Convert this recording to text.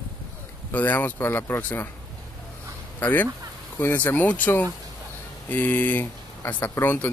Lo dejamos para la próxima. ¿Está bien? Cuídense mucho y hasta pronto.